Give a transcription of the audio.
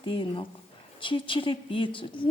Чи черепицю.